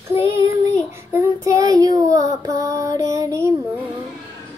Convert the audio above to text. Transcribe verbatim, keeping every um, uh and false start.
Clearly doesn't tear you apart anymore.